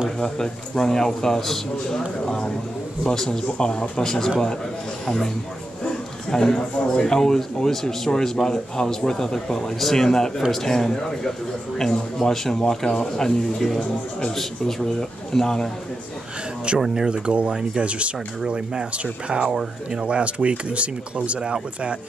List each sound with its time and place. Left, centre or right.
0.2 s a man's voice: centre
6.3 s speech: centre
16.7 s speech: right
19.2 s speech: right